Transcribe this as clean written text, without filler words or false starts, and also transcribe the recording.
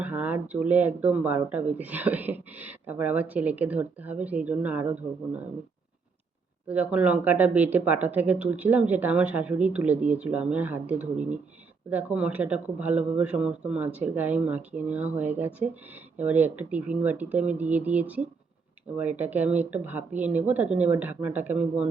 হাত জ্বলে একদম 12টা বেজে যাবে। তারপর আবার ছেলেকে ধরতে হবে, সেই জন্য আরও ধরবো না আমি। তো যখন লঙ্কাটা বেটে পাটা থেকে তুলছিলাম, সেটা আমার শাশুড়িই তুলে দিয়েছিলো, আমি আর হাত দিয়ে ধরিনি। তো দেখো মশলাটা খুব ভালোভাবে সমস্ত মাছের গায়ে মাখিয়ে নেওয়া হয়ে গেছে। এবারে একটা টিফিন বাটিতে আমি দিয়ে দিয়েছি। এবার এটাকে আমি একটা ভাপিয়ে নেব, তার জন্য এবার ঢাকনাটাকে আমি বন্ধ।